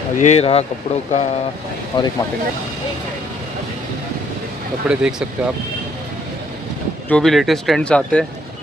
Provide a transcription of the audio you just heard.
और ये रहा कपड़ों का और एक मार्केट। कपड़े देख सकते हो आप, जो भी लेटेस्ट ट्रेंड्स आते हैं।